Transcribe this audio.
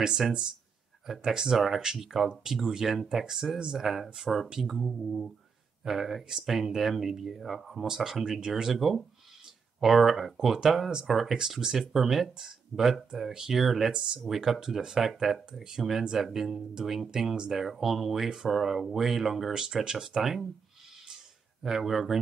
For instance, taxes are actually called Pigouvian taxes for Pigou, who explained them maybe almost 100 years ago, or quotas or exclusive permit. But here, let's wake up to the fact that humans have been doing things their own way for a way longer stretch of time. We are going